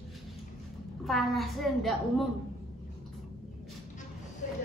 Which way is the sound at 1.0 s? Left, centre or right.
Centre.